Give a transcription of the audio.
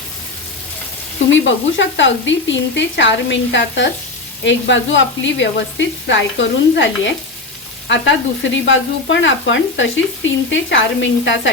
तुम्ही बघू शकता, अगदी 3 ते 4 मिनिटातच एक बाजू आपली व्यवस्थित फ्राय करून झाली आहे. आता दुसरी बाजू पण आपण तशीच 3 ते 4 मिनिटासाठी.